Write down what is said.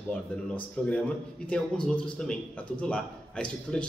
Borda no nosso programa e tem alguns outros também, tá tudo lá. A estrutura de